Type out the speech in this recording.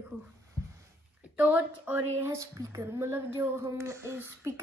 देखो टॉर्च और ये है स्पीकर, मतलब जो हम स्पीकर।